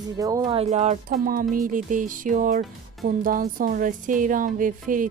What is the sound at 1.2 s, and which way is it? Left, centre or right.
Music, right.